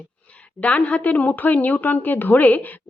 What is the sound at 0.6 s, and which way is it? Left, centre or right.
A woman's voice, centre.